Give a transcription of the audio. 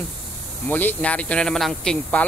Muli, narito na naman ang King Pala.